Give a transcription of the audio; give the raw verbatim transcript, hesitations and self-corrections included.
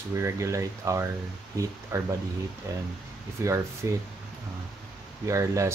We regulate our heat, our body heat, and if we are fit, uh, we are less.